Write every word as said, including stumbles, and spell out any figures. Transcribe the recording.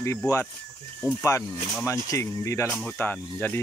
Dibuat umpan memancing di dalam hutan. Jadi.